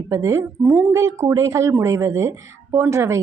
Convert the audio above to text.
மூங்கில் கூடைகள் முடைவது போன்றவை.